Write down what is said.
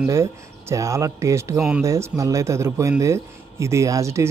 చాలా టేస్ట్గా ఉంది, స్మెల్ అయితే అదిరిపోయింది. ఇది యాజ్ it is.